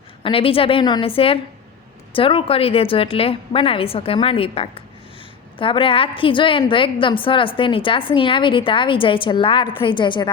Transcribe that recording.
અને બીજા બહેનોને શેર જરૂર કરી દેજો એટલે બનાવી શકે માંડવી પાક. તો આપણે હાથથી જોઈએ ને તો એકદમ સરસ તેની ચાસણી આવી રીતે આવી જાય છે, લાર થઈ જાય છે.